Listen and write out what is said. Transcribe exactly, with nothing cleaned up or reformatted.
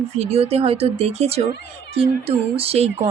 ভিডিওতে হয়তো দেখেছো, কিন্তু সেই।